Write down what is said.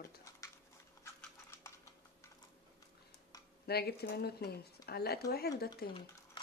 ده أنا جبت منه اتنين، علقت واحد وده التاني.